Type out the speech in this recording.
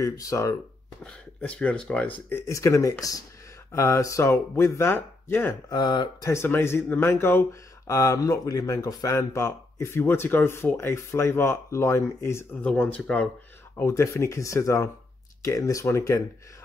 So let's be honest, guys, it's going to mix. So with that, yeah, tastes amazing. The mango, I'm not really a mango fan, but if you were to go for a flavor, lime is the one to go. I will definitely consider getting this one again.